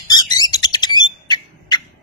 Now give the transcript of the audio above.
(no speech)